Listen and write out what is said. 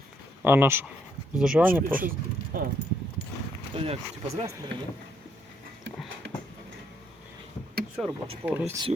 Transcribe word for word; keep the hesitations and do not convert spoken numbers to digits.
А на що? Зажигання просто. А, то як, типа звести мене, ні? Все робоче, повністю. Працює.